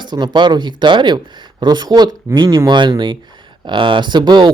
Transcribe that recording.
На пару гектарів, расход мінімальний, себе.